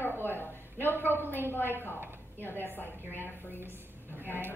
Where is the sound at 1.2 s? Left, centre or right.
Right.